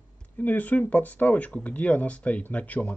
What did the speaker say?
И нарисуем подставочку, где она стоит, на чем она.